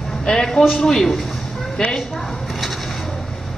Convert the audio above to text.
construiu, ok?